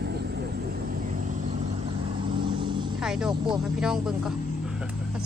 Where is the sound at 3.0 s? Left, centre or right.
Centre.